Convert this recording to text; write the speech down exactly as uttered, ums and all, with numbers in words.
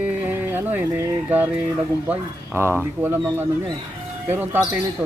Ano eh, ni Gary Lagumbay. Ah. Hindi ko alam ang ano niya eh. Pero ang tatay nito,